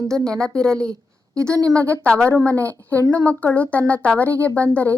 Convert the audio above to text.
ಎಂದು ನೆನಪಿರಲಿ. ಇದು ನಿಮಗೆ ತವರು ಮನೆ. ಹೆಣ್ಣು ಮಕ್ಕಳು ತನ್ನ ತವರಿಗೆ ಬಂದರೆ.